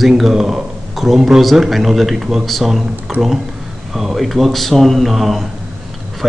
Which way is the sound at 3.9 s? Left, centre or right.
Centre.